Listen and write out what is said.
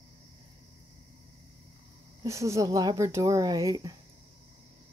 This is a labradorite.